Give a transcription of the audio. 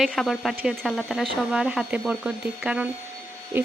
খাবার পাঠিয়েছে, আল্লাহ তাআলা সবার হাতে বরকত দিক। কারণ।